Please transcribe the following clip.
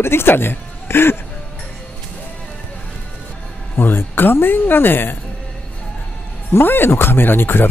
れてきたね。このね、画面がね、前のカメラに比べ